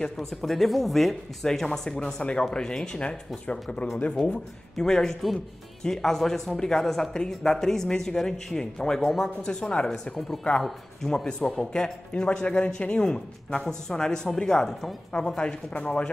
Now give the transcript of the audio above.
Para você poder devolver, isso aí já é uma segurança legal pra gente, né? Tipo, se tiver qualquer problema, eu devolvo. E o melhor de tudo, que as lojas são obrigadas a dar 3 meses de garantia. Então é igual uma concessionária, né? Você compra o carro de uma pessoa qualquer, ele não vai te dar garantia nenhuma. Na concessionária eles são obrigados. Então a vantagem de comprar numa loja